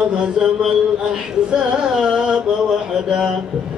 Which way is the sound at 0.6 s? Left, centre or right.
Centre.